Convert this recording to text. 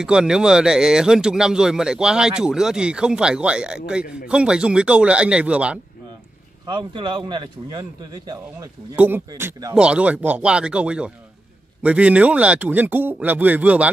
Còn nếu mà lại hơn chục năm rồi mà lại qua hai chủ nữa thì không phải gọi cây, không phải dùng cái câu là anh này vừa bán. Không, tức là ông này là chủ nhân, tôi giới thiệu ông là chủ nhân. Cũng bỏ rồi, bỏ qua cái câu ấy rồi. Bởi vì nếu là chủ nhân cũ là vừa vừa bán.